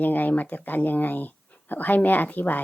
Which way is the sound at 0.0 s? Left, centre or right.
Left.